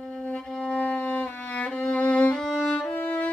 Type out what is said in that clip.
(no speech)